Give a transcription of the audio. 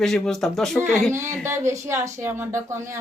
বেশি বুঝতাম দর্শক। হ্যাঁ, মেয়েটা বেশি আসে, আমারটা কমে।